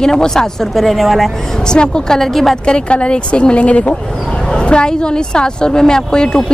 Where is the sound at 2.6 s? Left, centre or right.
Left.